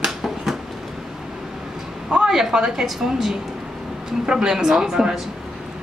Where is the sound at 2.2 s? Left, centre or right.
Centre.